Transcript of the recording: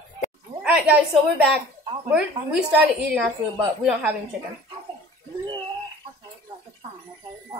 Alright guys, so we're back. We started eating our food, but we don't have any chicken. Okay, look, it's fine, okay?